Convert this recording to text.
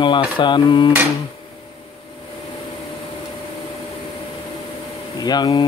Pengelasan yang